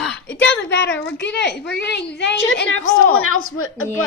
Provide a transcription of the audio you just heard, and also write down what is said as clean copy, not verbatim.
It doesn't matter. We're getting Zane and Cole. Someone else with,